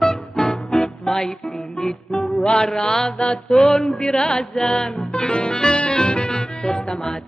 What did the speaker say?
Μα οι φίλοι του Αράδα τον πειράζαν, το σταμάτησε.